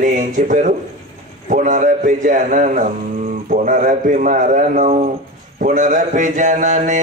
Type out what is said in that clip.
ఏం చెప్పారు? పునరపి జననం పునరపి మరణం పునరపి జననే.